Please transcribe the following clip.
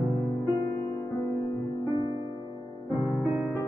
(no speech)